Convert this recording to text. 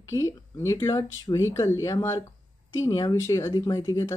की net launch vehicle या mark 3 याविषयी अधिक माहिती घेत.